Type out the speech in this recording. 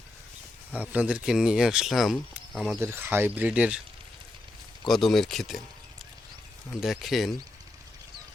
আপনাদেরকে নিয়ে আসলাম আমাদের হাইব্রিডের কদমের খেতে। দেখেন।